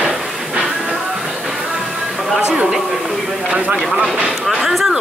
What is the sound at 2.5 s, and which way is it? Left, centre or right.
Speech, centre.